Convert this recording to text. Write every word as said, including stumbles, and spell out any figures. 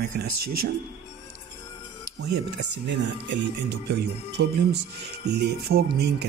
American Association، وهي بتقسم لنا ال endo perio problems ل four main.